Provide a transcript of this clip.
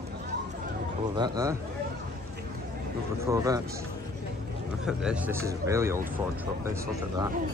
Corvette there. Look at the Corvettes. Look at this. This is a really old Ford truck. This, look at that.